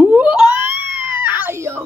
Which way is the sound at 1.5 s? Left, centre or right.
Right.